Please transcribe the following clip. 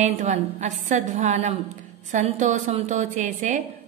Ninth one, హర్షధ్వానం, సంతోషంతో చేసే.